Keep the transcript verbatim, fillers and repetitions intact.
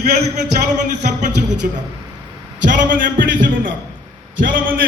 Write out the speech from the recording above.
వేదిక మీద చాలా మంది సర్పంచులు కూర్చున్నారు, చాలా మంది ఎంపీటీసీలు ఉన్నారు, చాలా మంది.